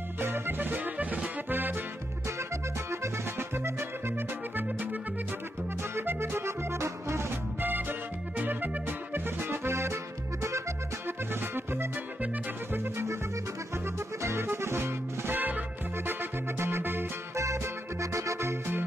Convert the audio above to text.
(no speech)